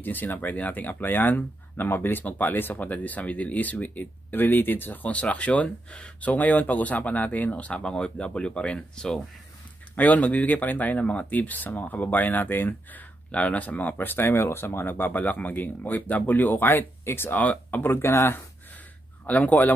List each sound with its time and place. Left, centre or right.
0.0 s speech: left; by 9.2 s centre
9.9 s speech: left
19.2 s speech: left